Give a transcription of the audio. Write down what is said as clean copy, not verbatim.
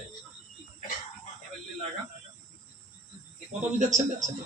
কথা বুঝাচ্ছেন?